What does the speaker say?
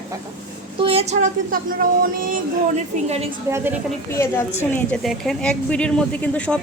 টাকা। তো এছাড়াও কিন্তু আপনারা অনেক ধরনের ফিঙ্গারিংস ভাইয়াদের এখানে পেয়ে যাচ্ছেন। এই যে দেখেন, এক ভিডিওর মধ্যে কিন্তু সব।